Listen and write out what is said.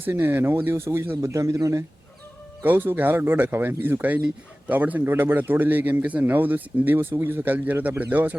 છે ને નવો દિવસ ઉગી છે, બધા મિત્રોને કહું છું કે હાલો ડોડા ખાવા એમ, બીજું કાંઈ નહીં. તો આપણે છે ને ડોડા બોડા તોડી લઈએ, કેમ કે છે નવો દિવસ ઉગી જશે. કાલે જ્યારે આપણે દવા.